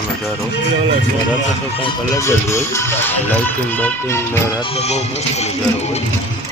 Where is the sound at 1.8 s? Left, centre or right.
Centre.